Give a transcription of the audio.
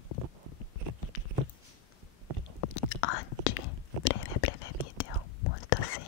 Oggi breve breve video molto semplice.